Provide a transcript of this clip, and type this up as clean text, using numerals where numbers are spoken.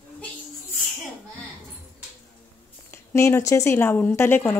నేను వచ్చేసి ఇలా ఉంటలే.